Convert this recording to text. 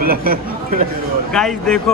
Guys देखो।